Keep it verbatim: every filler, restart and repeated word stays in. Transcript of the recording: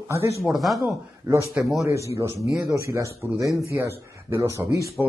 Ha desbordado los temores y los miedos y las prudencias de los obispos.